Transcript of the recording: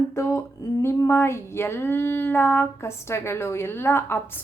ಅಂತೂ ನಿಮ್ಮ ಎಲ್ಲ ಕಷ್ಟಗಳು, ಎಲ್ಲ ಅಪ್ಸ್.